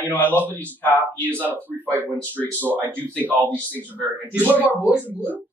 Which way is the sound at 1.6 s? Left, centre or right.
Right.